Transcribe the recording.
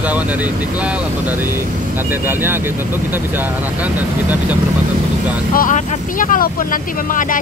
Dari Istiqlal atau dari katedralnya, tentu kita bisa arahkan dan kita bisa menempatkan petugas. Oh, artinya kalaupun nanti memang ada